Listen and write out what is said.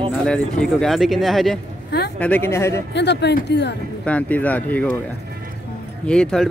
नाले ठीक हो गया। आधे किन्ने है जे? हैं? आधे किन्ने है जे? ये तो 35,000। 35,000, ठीक हो गया। यही थर्ड।